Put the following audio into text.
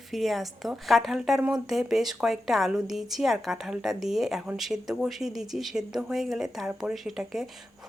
ফিরে আসতো। কাঁঠালটার মধ্যে বেশ কয়েকটা আলু দিয়েছি, আর কাঁঠালটা দিয়ে এখন সেদ্ধ বসিয়ে দিয়েছি। সেদ্ধ হয়ে গেলে তারপরে সেটাকে